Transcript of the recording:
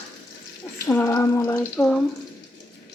আসসালামু আলাইকুম।